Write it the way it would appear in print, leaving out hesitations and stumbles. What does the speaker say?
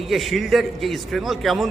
এই যে শিল্ডের যে ইস্টবেঙ্গল কেমন?